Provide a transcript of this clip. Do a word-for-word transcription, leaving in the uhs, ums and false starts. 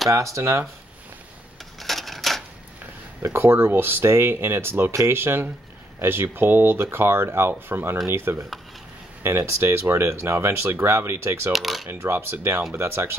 Fast enough, the quarter will stay in its location as you pull the card out from underneath of it, and it stays where it is. Now eventually gravity takes over and drops it down, but that's actually